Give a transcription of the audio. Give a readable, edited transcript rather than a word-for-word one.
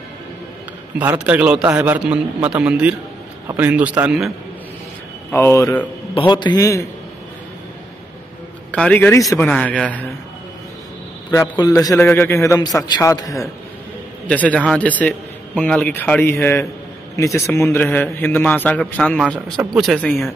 भारत का इकलौता है भारत माता मंदिर अपने हिंदुस्तान में, और बहुत ही कारीगरी से बनाया गया है। पूरा आपको ऐसे लगेगा कि एकदम साक्षात है, जैसे जहाँ जैसे बंगाल की खाड़ी है, नीचे समुद्र है, हिंद महासागर, प्रशांत महासागर, सब कुछ ऐसे ही है।